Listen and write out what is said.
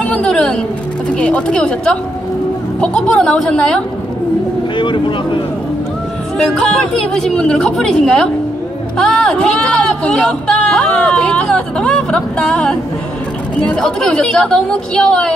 분들은 어떻게 오셨죠? 벚꽃 보러 나오셨나요? 페이버리 보러 왔어요. 네, 커플티 입으신 분들은 커플이신가요? 아, 데이트 나오셨군요. 부럽다. 아, 데이트 나오셨다. 와, 부럽다. 안녕하세요. 어떻게 오셨죠? 너무 귀여워요.